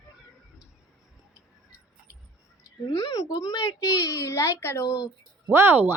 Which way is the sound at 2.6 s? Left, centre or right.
Left.